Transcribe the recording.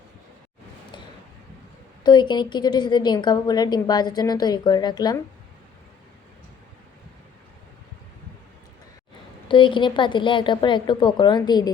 তো এখানে খিচুড়ির সাথে ডিম খাবো বলে ডিম ভাজার জন্য তৈরি করে রাখলাম। তো এখানে পাতিলে একটা পর একটা উপকরণ দিয়ে।